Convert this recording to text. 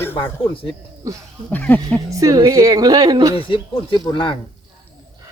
10 บาทคูณ10 ซื้อเองเลย ตัวนี้10คูณ10บนล่าง